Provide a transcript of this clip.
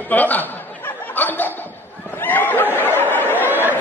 Anda.